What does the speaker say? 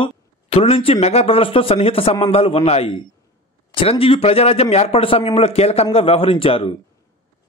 తొలి నుంచి మెగా బ్రదర్స్తో సన్నిహిత సంబంధాలు ఉన్నాయి. చిరంజీవి ప్రజారాజ్యం ఏర్పాటు సమయంలో కీలకంగా వ్యవహరించారు.